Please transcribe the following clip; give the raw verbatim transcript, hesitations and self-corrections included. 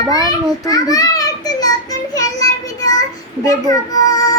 আবার নতুন আবার একটা নতুন খেলনার ভিডিও দেবো। দেখাবো।